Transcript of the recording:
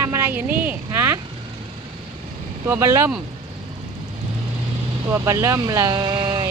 ทำอะไรอยู่นี่ฮะ ตัวเบลเริ่ม ตัวเบลเริ่มเลย